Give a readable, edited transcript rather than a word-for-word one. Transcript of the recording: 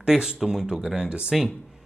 texto muito grande assim.